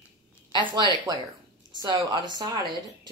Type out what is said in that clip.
Athletic wear. So I decided to